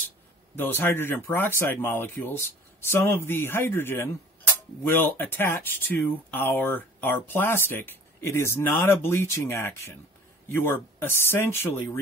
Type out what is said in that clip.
Those hydrogen peroxide molecules, some of the hydrogen will attach to our plastic. It is not a bleaching action. You are essentially